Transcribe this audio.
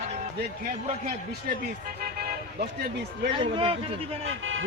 যে খেত পুরো খেত 20 টাকা পিস, 10 টাকা পিস লয়ে যাবো।